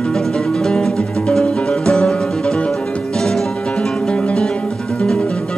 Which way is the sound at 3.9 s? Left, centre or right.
Left.